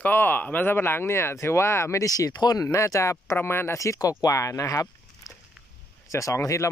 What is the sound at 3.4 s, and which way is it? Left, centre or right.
Speech, left.